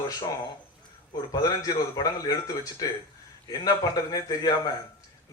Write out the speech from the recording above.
வருஷம் ஒரு 15-20 படங்கள் எடுத்து வச்சுட்டு என்ன பண்ணுறதுனே தெரியாமல்.